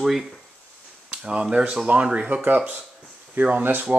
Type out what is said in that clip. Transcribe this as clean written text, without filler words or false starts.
Suite. There's the laundry hookups here on this wall.